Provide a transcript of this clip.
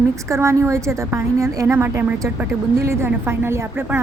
Mix કરવાની હોય છે, તો પાણીની અંદર એના માટે એમણે ચટપટી બુંદી લીધી અને ફાઇનલી આપણે પણ.